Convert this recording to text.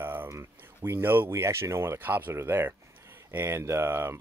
We actually know one of the cops that are there. And